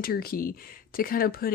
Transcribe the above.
Enter key to kind of put